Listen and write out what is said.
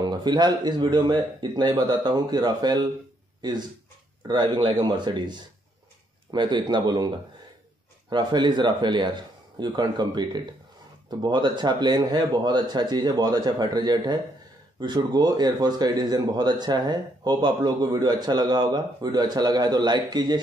फिलहाल इस वीडियो में इतना ही बताता हूँ कि Rafale is driving like a Mercedes, मैं तो इतना बोलूँगा। Rafale is Rafale यार, you can't compete it. तो बहुत अच्छा प्लेन है, बहुत अच्छा चीज़ है, बहुत अच्छा फाइटर जेट है। We should go. Air force का डिसीजन बहुत अच्छा है। होप आप लोगों को वीडियो अच्छा लगा होगा। वीडियो अच्छा लगा है तो लाइक कीजिए।